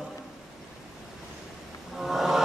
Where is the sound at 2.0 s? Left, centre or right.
Centre.